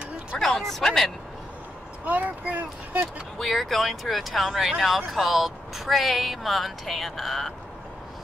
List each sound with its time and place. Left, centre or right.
0.4 s speech: centre
2.0 s speech: right
3.3 s speech: centre